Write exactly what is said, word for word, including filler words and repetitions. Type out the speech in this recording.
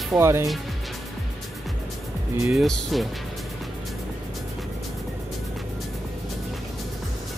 Fora, hein? Isso.